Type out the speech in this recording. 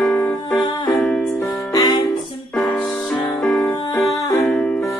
And some passion.